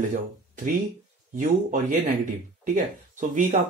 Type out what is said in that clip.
ले जाओ, 3u और ये नेगेटिव, ठीक है। सो v का।